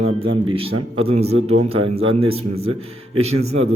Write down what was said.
Bir işlem. Adınızı, doğum tarihinizi, anne isminizi, eşinizin adını,